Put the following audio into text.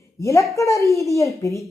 இலக்கண ரீதியில்.